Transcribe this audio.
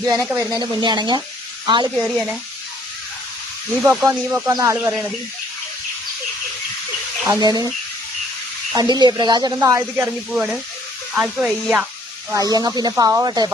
ജുവാനൊക്കെ വരുന്നതിന് മുന്നേ ആണെങ്കിൽ ആള് കേറിയേനെ. നീ പൊക്കോ നീ പൊക്കോന്ന് ആള് പറയണത്. അങ്ങനെ കണ്ടില്ലേ, പ്രകാശേട്ടൻ താഴത്തേക്ക് ഇറങ്ങി പോവാണ്. ആൾക്ക് വയ്യ, വയ്യങ്ങ പിന്നെ പാവട്ടെ.